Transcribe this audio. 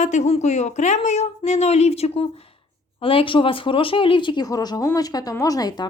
Гумкою окремою, не на олівчику. Але якщо у вас хороший олівчик і хороша гумочка, то можна і так.